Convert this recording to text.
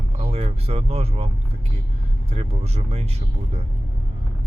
Але все одно ж вам таки треба вже менше буде.